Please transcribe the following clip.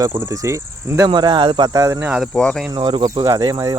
கொடுத்துச்சு. இந்த முறை அது பத்தாதுன்னு அது போக இன்னொரு கொப்புக்கு அதே மாதிரி.